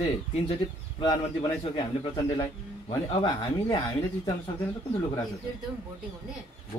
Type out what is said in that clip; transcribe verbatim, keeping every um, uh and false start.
तिनचोटि प्रधानमन्त्री बनाइसक्यो हामीले प्रचण्डलाई भने अब हामीले हामीले जिताउन सक्दैन त कुन ठुलो कुरा छ? फेरि त्यो भोटिङ हुने।